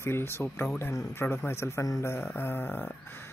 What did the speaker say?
Feel so proud and proud of myself and.